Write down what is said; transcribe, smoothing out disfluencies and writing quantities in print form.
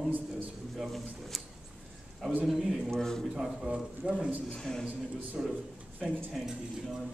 Owns this or who governs this? I was in a meeting where we talked about the governance of the standards, and it was sort of think tanky, you know, and